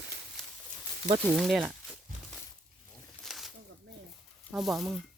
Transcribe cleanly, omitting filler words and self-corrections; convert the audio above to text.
บ่ถุงเด้ล่ะ เอาบอกมึง